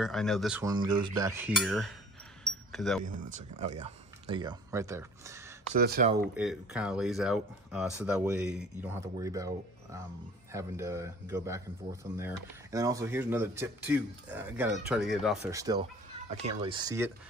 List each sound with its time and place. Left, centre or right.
0.0 s speech: centre
2.4 s a sound: centre
3.1 s speech: right
5.8 s speech: right
6.3 s speech: centre